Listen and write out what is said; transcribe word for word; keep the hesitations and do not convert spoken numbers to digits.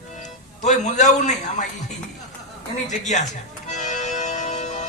તોય મૂંઝાવું નહીં, આમાં ઈ- એની જગ્યા છે.